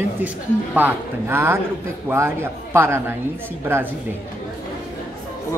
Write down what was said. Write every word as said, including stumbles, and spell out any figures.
Que impactam a agropecuária paranaense e brasileira.